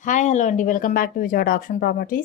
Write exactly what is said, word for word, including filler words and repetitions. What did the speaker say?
Hi hello అండి, welcome back to Vijayawada Auction Properties.